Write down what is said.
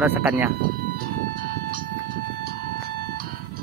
Sa kanya.